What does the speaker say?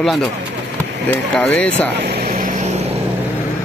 Orlando. De cabeza.